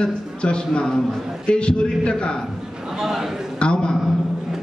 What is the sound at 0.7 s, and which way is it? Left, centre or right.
Speech, centre.